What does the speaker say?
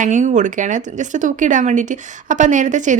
ഹാങ്ങിങ് കൊടുക്കുകയാണ്, ജസ്റ്റ് തൂക്കിയിടാൻ വേണ്ടിയിട്ട്. അപ്പോൾ നേരത്തെ ചെയ്ത്.